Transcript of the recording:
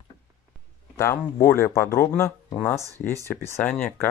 Там более подробно у нас есть описание, как